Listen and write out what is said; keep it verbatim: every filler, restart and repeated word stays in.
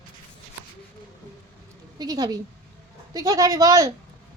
তুই কি খাবি? তুই কি খাবি বল?